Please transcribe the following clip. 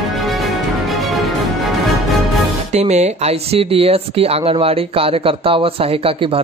में ICDS की आंगनवाड़ी कार्यकर्ता व सहायिका की।